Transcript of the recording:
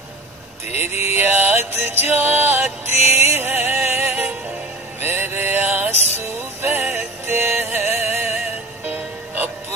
तेरी याद जो आती है, मेरे आंसू बहते हैं।